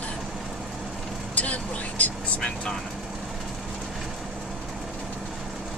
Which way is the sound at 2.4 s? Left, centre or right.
Centre.